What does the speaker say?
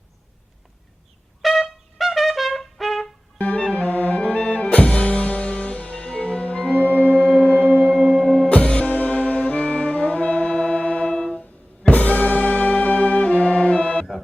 นะครับ